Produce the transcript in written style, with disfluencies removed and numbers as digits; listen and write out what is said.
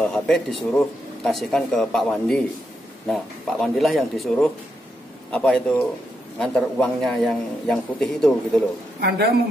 HP disuruh kasihkan ke Pak Wandi. Nah, Pak Wandilah yang disuruh apa itu nganter uangnya yang putih itu gitu loh. Anda.